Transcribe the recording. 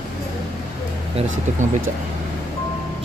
Versi tukang becak.